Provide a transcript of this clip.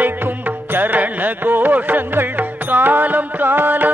அழைக்கும் சரண கோஷங்கள் காலம் காலம்.